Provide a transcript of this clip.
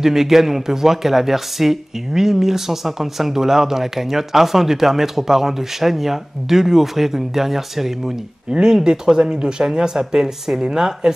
De Megan où on peut voir qu'elle a versé 8155 $ dans la cagnotte afin de permettre aux parents de Shania de lui offrir une dernière cérémonie. L'une des trois amies de Shania s'appelle Selena. Elle